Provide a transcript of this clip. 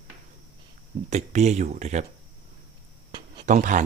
ติดเบี้ยอยู่นะครับ ต้องผ่าน